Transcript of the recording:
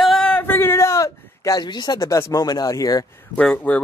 Taylor figured it out. Guys, we just had the best moment out here where